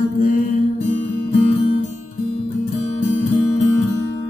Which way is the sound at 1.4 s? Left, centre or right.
Left.